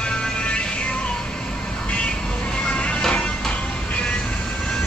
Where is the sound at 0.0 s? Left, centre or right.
Left.